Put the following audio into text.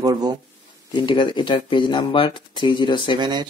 করব। তিনটে, এটার পেজ নাম্বার 307-এর।